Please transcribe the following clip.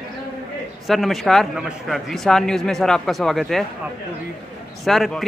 Sir नमस्कार। नमस्कार जी। किसान न्यूज़ में सर आपका स्वागत है। आपको भी सर।